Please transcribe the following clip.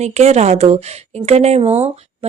రాదు. ఇంకనేమో.